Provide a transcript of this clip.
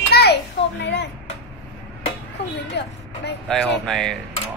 Đây, hộp này đây. Không dính được. Đây, đây hộp này nó.